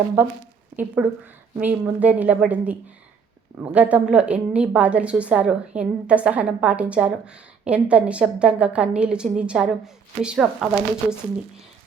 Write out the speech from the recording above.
ఇప్పుడు మీ ముందే నిలబడింది. గతంలో ఎన్ని బాధలు చూశారో, ఎంత సహనం పాటించారో, ఎంత నిశ్శబ్దంగా కన్నీళ్లు చిందించారో విశ్వం అవన్నీ చూసింది.